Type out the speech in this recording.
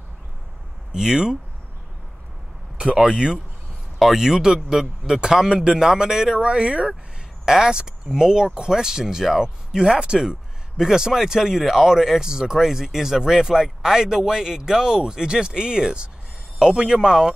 You? Are you the common denominator right here? Ask more questions, y'all. You have to. Because somebody telling you that all their exes are crazy is a red flag. Either way it goes. It just is. Open your mouth.